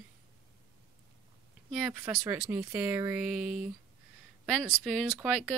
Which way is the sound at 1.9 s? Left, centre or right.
Centre.